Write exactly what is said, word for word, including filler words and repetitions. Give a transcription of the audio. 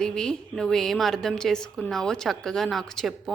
చదివి నువ్వు ఏం అర్థం చేసుకున్నావో చక్కగా నాకు చెప్పు.